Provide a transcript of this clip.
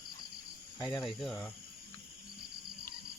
খাইরা লাইছো।